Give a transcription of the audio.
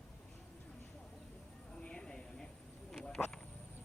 แม่ไหนล่ะแม่